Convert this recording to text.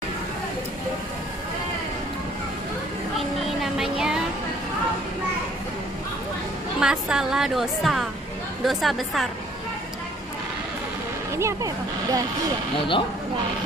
Ini namanya masalah dosa, dosa besar. Ini apa ya, Pak? Dahi ya? No. Dahi.